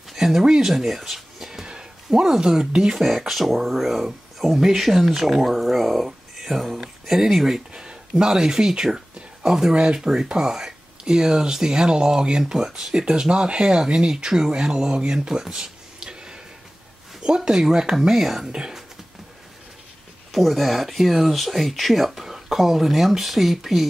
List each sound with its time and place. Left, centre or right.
0.1 s speech: centre
0.7 s speech: centre
3.0 s speech: centre
15.4 s a sound: centre
17.5 s speech: centre
18.5 s speech: centre
20.3 s speech: centre